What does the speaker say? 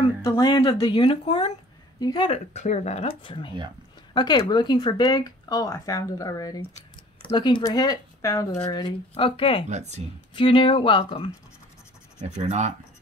The land of the unicorn? You got to clear that up for me. Yeah. Okay, we're looking for big. Oh, I found it already. Looking for hit. Found it already. Okay. Let's see. If you're new, welcome. If you're not,